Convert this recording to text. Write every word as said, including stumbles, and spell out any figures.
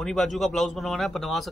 बाजू का ब्लाउज बनवाना है, बनवा सकते।